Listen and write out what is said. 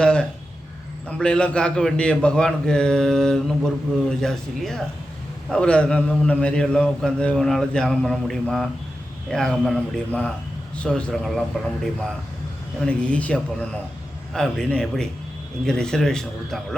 நம்மளையெல்லாம் காக்க வேண்டிய பகவானுக்கு இன்னும் பொறுப்பு ஜாஸ்தி இல்லையா? அவர் அதை நம்ம முன்ன மாரி எல்லாம் உட்காந்து இவனால் தியானம் பண்ண முடியுமா, யாகம் பண்ண முடியுமா, சோஸ்திரங்கள்லாம் பண்ண முடியுமா, இவனுக்கு ஈஸியாக பண்ணணும் அப்படின்னு எப்படி இங்கே ரிசர்வேஷன் கொடுத்தாங்களோ.